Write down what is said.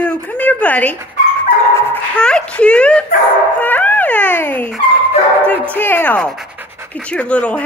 Come here, buddy. Hi, cute. Hi. Dotel. Get your little